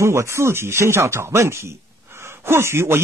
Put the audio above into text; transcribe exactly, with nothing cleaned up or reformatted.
从我自己身上找问题。或许我。